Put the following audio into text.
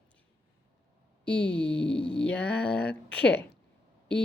İyyâke.